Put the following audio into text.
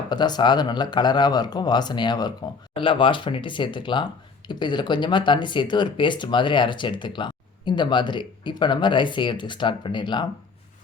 அப்போ தான் சாதம் நல்லா கலராகவும் இருக்கும், வாசனையாகவும் இருக்கும். நல்லா வாஷ் பண்ணிவிட்டு சேர்த்துக்கலாம். இப்போ இதில் கொஞ்சமாக தண்ணி சேர்த்து ஒரு பேஸ்ட் மாதிரி அரைச்சி எடுத்துக்கலாம். இந்த மாதிரி இப்போ நம்ம ரைஸ் செய்கிறதுக்கு ஸ்டார்ட் பண்ணிடலாம்.